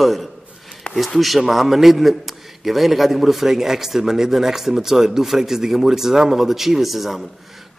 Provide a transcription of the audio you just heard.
איז תא שמע מנודה, געווענליך גייט די גמרא פרעגן עקסטער מנודה און עקסטער מצורע, דא פרעגט עס די גמרא צוזאמען ווייל די תשובה איז צוזאמען.